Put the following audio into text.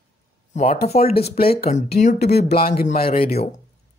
Waterfall display continued to be blank in my radio.